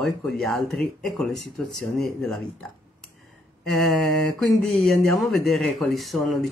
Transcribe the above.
Con gli altri e con le situazioni della vita. Quindi andiamo a vedere quali sono,